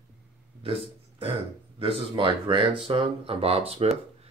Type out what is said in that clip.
This is my grandson. I'm Bob Smith.